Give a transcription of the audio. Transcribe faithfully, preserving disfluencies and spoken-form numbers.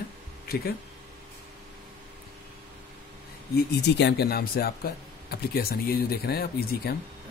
ठीक है। ये इजी कैम के नाम से आपका एप्लीकेशन, ये जो देख रहे हैं आप इजी कैम।